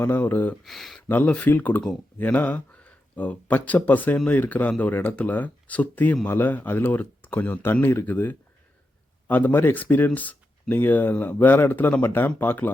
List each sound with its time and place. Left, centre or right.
0.0 s speech: left
0.6 s speech: centre
1.0 s speech: left